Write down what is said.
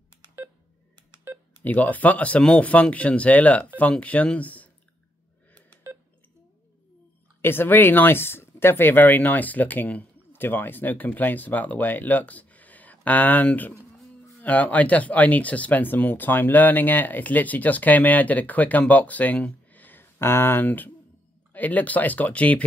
You got some more functions here. Look, functions. It's a really nice, definitely a very nice looking device. No complaints about the way it looks. And I need to spend some more time learning it. It literally just came here. I did a quick unboxing, and it looks like it's got GPS.